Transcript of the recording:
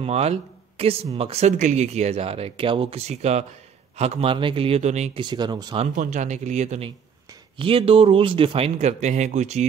इस्तेमाल किस मकसद के लिए किया जा रहा है, क्या वो किसी का हक मारने के लिए तो नहीं, किसी का नुकसान पहुंचाने के लिए तो नहीं। ये दो रूल्स डिफाइन करते हैं कोई चीज़।